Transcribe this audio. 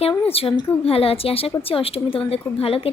কেমন আছো? আমি খুব ভালো আছি। আশা করছি অষ্টমী তোমাদের খুব ভালো।